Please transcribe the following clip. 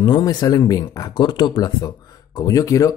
No me salen bien a corto plazo como yo quiero.